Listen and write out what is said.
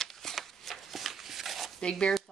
Big Bear.